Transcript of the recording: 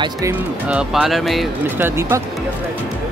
Ice cream parlour में mister दीपक।